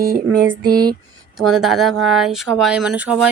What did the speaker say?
মেজদি, তোমাদের দাদা ভাই, সবাই মানে সবাই।